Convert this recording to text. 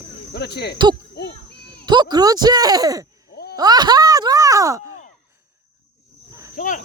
그렇지. 톡! 톡! 그렇지! 아하, 좋아! 정말.